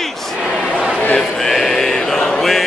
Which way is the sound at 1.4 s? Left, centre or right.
Centre.